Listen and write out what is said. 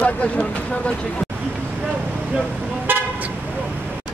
Arkadaşlarım dışarıdan çekin.